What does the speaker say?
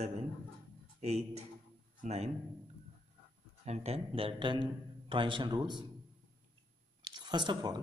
7, 8, 9 and 10. There are 10 transition rules. First of all,